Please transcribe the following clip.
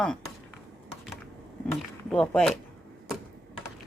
ลวกไว้